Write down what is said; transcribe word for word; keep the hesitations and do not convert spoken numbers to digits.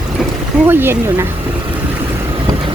โอ้เย็นอยู่นะ